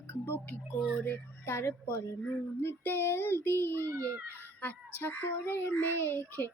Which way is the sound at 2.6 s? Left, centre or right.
Left.